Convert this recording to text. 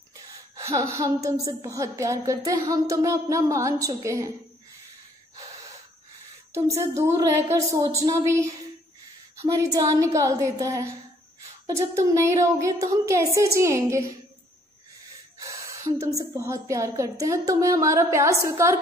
हाँ, हम तुमसे बहुत प्यार करते हैं, हम तुम्हें अपना मान चुके हैं। तुमसे दूर रहकर सोचना भी हमारी जान निकाल देता है, और जब तुम नहीं रहोगे तो हम कैसे जिएंगे? हम तुमसे बहुत प्यार करते हैं, तुम्हें हमारा प्यार स्वीकार।